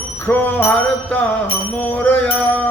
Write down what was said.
दुःख हरता Morya.